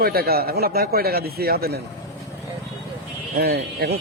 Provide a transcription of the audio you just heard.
কয় টাকা এখন আপনাকে কয় টাকা দিছি হাতে নেন। হ্যাঁ, এখন।